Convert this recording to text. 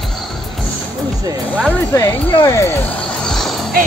Halus e, halus e, iyo e.